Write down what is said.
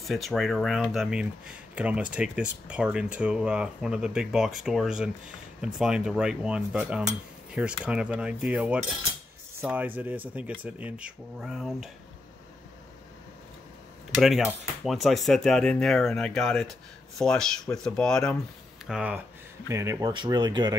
Fits right around. I mean, you could almost take this part into one of the big box stores and find the right one. But here's kind of an idea what size it is. I think it's an inch round. But anyhow, once I set that in there and I got it flush with the bottom, man, it works really good.